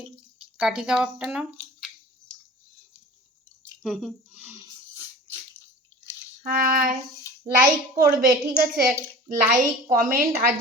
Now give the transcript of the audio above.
কাঠি কাবাবটা নাও। High, like করবে, ঠিক আছে? লাইক, কমেন্ট আর।